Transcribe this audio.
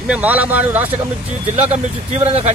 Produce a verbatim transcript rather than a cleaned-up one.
మేము మాలమాను రాష్ట్ర కమిటీ, జిల్లా కమిటీ తీవ్రంగా.